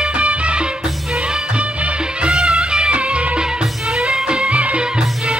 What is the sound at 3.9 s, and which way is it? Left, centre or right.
Music, centre.